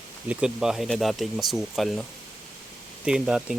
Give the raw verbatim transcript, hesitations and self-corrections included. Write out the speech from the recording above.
Likod bahay na dating masukal, no? Ito yung dating